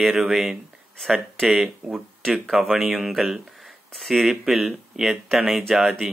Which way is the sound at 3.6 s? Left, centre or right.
Centre.